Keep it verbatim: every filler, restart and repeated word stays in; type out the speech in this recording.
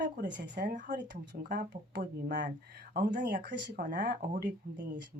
코르셋은 허리 통증과 복부 비만, 엉덩이가 크시거나 오리궁뎅이신.